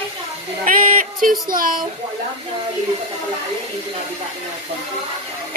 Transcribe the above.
Too slow. Ko alam na lilipat na pala kayo, hindi sinabi sa akin ng husband ko.